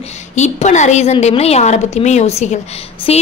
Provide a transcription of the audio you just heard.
இப்போ நான் ரீசன்ட் டைமில் யாரை பற்றியுமே யோசிக்கலை.